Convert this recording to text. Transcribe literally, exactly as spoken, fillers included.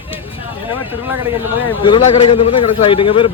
திருவிழா கடைக்கு அந்த மாதிரி. திருவிழா கடைக்கு வந்து பார்த்தா கடைசி ஆகிட்டுங்க பேர்.